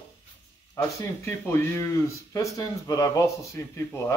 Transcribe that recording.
I've seen people use pistons, but I've also seen people